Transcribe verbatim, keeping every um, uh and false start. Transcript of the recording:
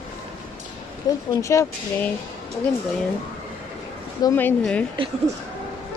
Cellphone, syempre. Maganda yan. Don't mind her.